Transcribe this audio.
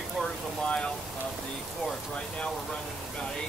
Quarters of a mile of the course. Right now we're running about 8.